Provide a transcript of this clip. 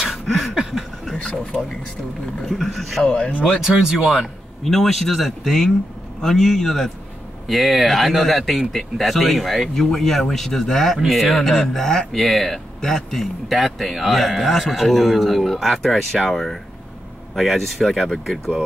You're so fucking stupid, bro. Oh, what turns you on? You know when she does that thing on you? You know that. Yeah, I know that thing. That thing, right? You, yeah, when she does that. When you feeling that. And then that. Yeah. That thing. That thing. All right, Yeah, that's what you're doing. After I shower, like I just feel like I have a good glow.